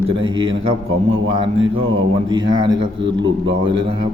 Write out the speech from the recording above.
จะได้เฮนะครับ ของเมื่อวานนี้ก็วันที่5นี่ก็คือหลุดลอยเลยนะครับ